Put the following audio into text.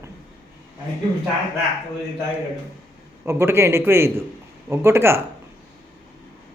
ఇప్పుడు తాగరా, తాగినాడు. ఒక గుటక వేయండి, ఎక్కువ వేయద్దు. ఒక గుటక.